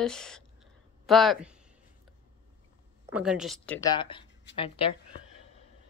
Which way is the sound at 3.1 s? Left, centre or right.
Centre.